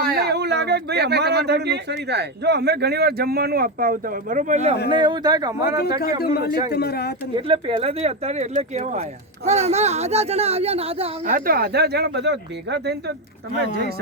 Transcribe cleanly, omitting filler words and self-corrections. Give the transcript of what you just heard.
અમને એવું લાગે કે ભાઈ અમારા થકી નુકસાની થાય. જો અમે ઘણી વાર જમવાનું આપવા આવતા હોય, બરોબર, એટલે અમને એવું થાય કે અમારા થકી અમને નુકસાન થાય. એટલે પહેલાથી અત્યારે એટલે કેવા આયા. પણ અમારા આધા જણા આવ્યા ને આધા આવ્યા. હા, તો આધા જણા બધા ભેગા થઈને તો તમે જઈ.